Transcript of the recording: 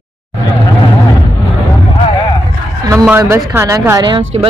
मम्मा बस खाना खा रहे हैं, उसके बाद।